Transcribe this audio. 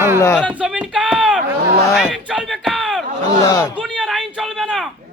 বলেন জমিন কার? আইন চলবে কার? দুনিয়ার আইন চলবে না।